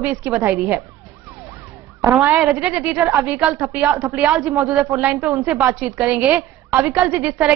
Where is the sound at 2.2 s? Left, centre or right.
Right.